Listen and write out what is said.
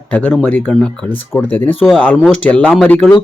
ಟಗರು ಮರಿಗಳನ್ನ ಕಳಿಸ್ಕೊಡ್ತಾ ಇದ್ದೀನಿ. ಸೊ ಆಲ್ಮೋಸ್ಟ್ ಎಲ್ಲ ಮರಿಗಳು.